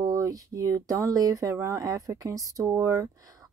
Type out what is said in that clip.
You don't live around African store.